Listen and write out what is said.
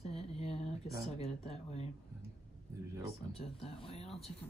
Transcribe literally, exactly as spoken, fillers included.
Yeah, I could still get it that way. There's open. Do it that way. I'll take a